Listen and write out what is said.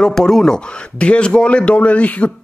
Por 1. 10 goles, doble dígito.